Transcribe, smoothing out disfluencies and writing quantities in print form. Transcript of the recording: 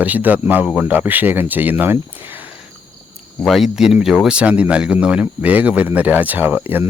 പരിശുദ്ധാത്മാവ് കൊണ്ട് അഭിഷേകം ചെയ്യുന്നവൻ, വൈദ്യനും രോഗശാന്തി നൽകുന്നവനും വേഗം വരുന്ന രാജാവ് എന്ന.